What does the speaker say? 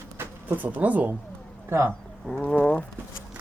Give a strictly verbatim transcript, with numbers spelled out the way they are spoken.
To co, to na złom? Tak. No.